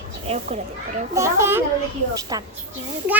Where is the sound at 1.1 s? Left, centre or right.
Centre.